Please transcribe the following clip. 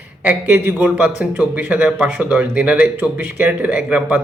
1 KG gold পাচ্ছেন 24,510 দিনারে, 24 ক্যারেটের 1 গ্রাম।